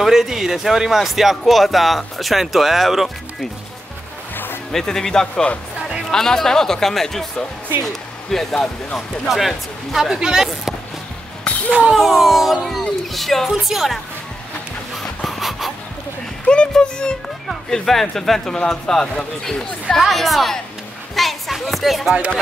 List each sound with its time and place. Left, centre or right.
0.0 s speech: centre
4.7 s speech: centre
5.3 s speech: left
6.0 s speech: centre
9.9 s speech: centre
11.5 s a sound: left
11.9 s speech: centre
15.2 s pant: centre
16.4 s speech: centre
17.8 s speech: centre
21.1 s a sound: centre